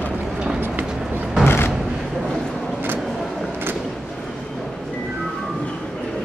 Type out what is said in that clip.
(no speech)